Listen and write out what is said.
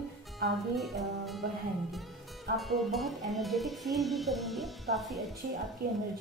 आगे बढ़ाएंगे। आप बहुत एनर्जेटिक फील भी करेंगे, काफ़ी अच्छी आपकी एनर्जी।